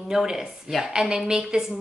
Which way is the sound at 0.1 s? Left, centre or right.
Centre.